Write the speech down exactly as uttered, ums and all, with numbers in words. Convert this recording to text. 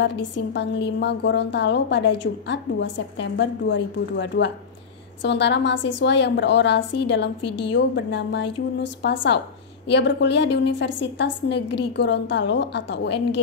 Di Simpang lima Gorontalo pada Jumat dua September dua ribu dua puluh dua. Sementara mahasiswa yang berorasi dalam video bernama Yunus Pasau. Ia berkuliah di Universitas Negeri Gorontalo atau U N G.